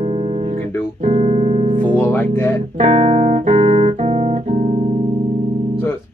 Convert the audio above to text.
You can do full like that. So it's